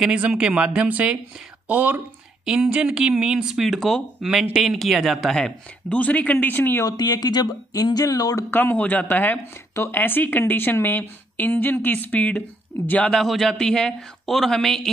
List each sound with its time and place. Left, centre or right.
0.0 s speech: centre
2.4 s speech: centre
5.9 s speech: left
6.9 s speech: left
8.5 s speech: left
13.1 s speech: centre